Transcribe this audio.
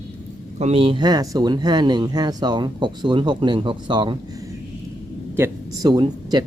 ก็มี 50 51 52 60 61 62 70